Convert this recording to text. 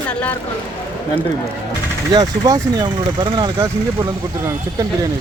நல்லா இருக்கணும். நன்றி மேடம். ஐயா சுபாஷினி அவங்களோட பிறந்த நாளுக்காக சிங்கப்பூர்லேருந்து கொடுத்துருக்காங்க சிக்கன் பிரியாணி.